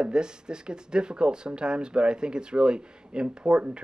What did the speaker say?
This gets difficult sometimes, but I think it's really important.